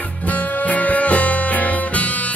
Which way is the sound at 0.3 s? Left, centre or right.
Left.